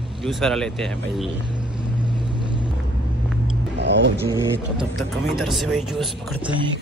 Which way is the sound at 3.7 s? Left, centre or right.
Right.